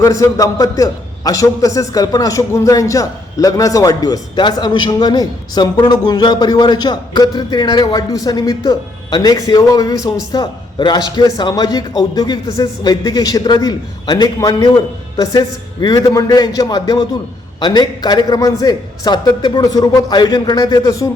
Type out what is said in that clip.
नगरसेवक दाम्पत्य अशोक तसेच कल्पना अशोक गुंजाळ यांच्या लग्नाचा वाढदिवस. त्याच अनुषंगाने संपूर्ण गुंजाळ परिवाराच्या एकत्रित येणाऱ्या वाढदिवसानिमित्त अनेक सेवाभावी संस्था, राजकीय, सामाजिक, औद्योगिक तसेच वैद्यकीय क्षेत्रातील अनेक मान्यवर तसेच विविध मंडळी यांच्या माध्यमातून अनेक कार्यक्रमांचे सातत्यपूर्ण स्वरूपात आयोजन करण्यात येत असून.